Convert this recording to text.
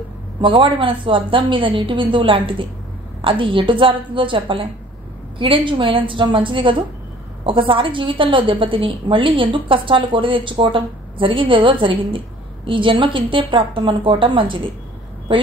మగవాడి మనస్సు అద్దం మీద నీటి బిందువు లాంటిది. అది ఎటు జారుతుందో చెప్పలేం. కీడించి మేలించడం మంచిది కదూ. ఒకసారి జీవితంలో దెబ్బతిని మళ్ళీ ఎందుకు కష్టాలు కోరి తెచ్చుకోవటం? జరిగిందేదో జరిగింది, ఈ జన్మకింతే ప్రాప్తం అనుకోవటం మంచిది.